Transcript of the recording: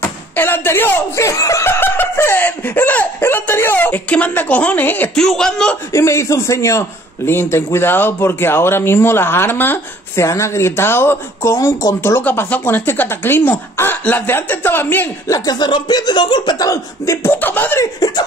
El anterior, sí. El anterior. Es que manda cojones, ¿eh? Estoy jugando y me dice un señor: Lin, ten cuidado porque ahora mismo las armas se han agrietado con todo lo que ha pasado con este cataclismo. Ah, las de antes estaban bien, las que se rompían de dos golpes estaban de puta madre.